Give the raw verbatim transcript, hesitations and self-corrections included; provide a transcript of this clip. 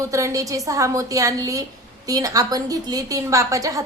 उतरंडीची सहा मोती आणली, तीन आपण घेतली, तीन बापाच्या हातात.